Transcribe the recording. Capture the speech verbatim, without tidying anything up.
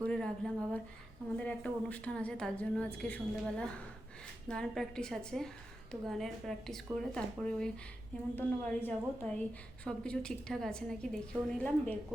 করে রাখলাম। আবার আমাদের একটা অনুষ্ঠান আছে, তার জন্য আজকে সন্ধ্যাবেলা গান প্র্যাকটিস আছে, তো গানের প্র্যাকটিস করে তারপরে ওই নেমন্তন্ন বাড়ি যাব। তাই সব কিছু ঠিকঠাক আছে নাকি দেখেও নিলাম, বের।